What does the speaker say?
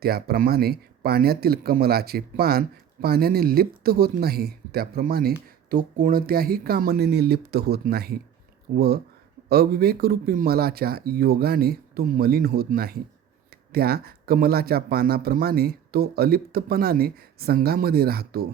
त्याप्रमाणे पाण्यातील कमलाचे पान पाण्याने लिप्त होत नाही, त्याप्रमाणे तो कोणत्याही कामनेने लिप्त होत नाही व अविवेकरूपी मलाच्या योगाने तो मलिन होत नाही. त्या कमलाच्या पानाप्रमाणे तो अलिप्तपणाने संघामध्ये राहतो.